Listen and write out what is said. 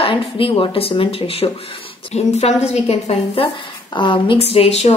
And free water cement ratio. From this we can find the mix ratio.